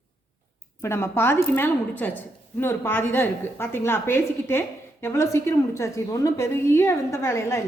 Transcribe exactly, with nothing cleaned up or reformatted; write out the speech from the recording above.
இப்போ நம்ம பாதிக்கு மேலே முடிச்சாச்சு, இன்னொரு பாதி தான் இருக்குது. பார்த்தீங்களா, பேசிக்கிட்டே எவ்வளோ சீக்கிரம் முடிச்சாச்சு. இது ஒன்றும் பெரிய இந்த வேலையெல்லாம் இல்லை.